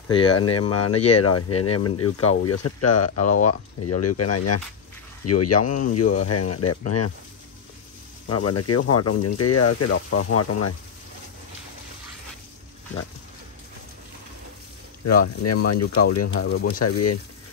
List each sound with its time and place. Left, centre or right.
0.1 s speech: centre
0.4 s speech: left
8.3 s speech: left
15.0 s speech: left
16.4 s speech: left
16.8 s speech: left